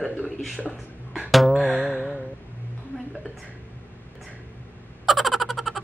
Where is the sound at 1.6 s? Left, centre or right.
Right.